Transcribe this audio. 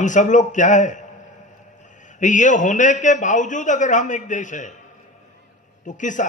हम सब लोग क्या है? ये होने के बावजूद अगर हम एक देश है तो किस।